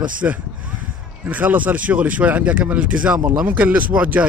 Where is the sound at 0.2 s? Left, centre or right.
Right.